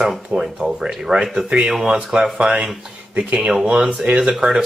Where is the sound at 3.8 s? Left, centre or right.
Right.